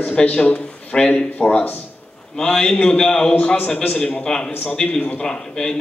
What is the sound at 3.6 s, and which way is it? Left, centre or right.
Speech, left.